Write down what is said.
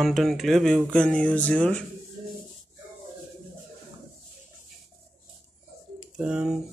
Content clip, you can use your pen.